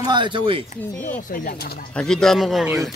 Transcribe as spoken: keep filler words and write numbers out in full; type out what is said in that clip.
Mamá de Chagüi. Sí, yo soy la mamá. Aquí estamos con...